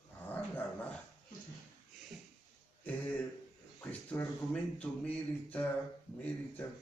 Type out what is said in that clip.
Ah là là. Questo argomento merita.